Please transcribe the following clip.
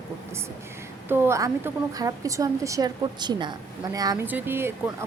করতেছি। তো আমি তো কোনো খারাপ কিছু আমি তো শেয়ার করছি না। মানে আমি যদি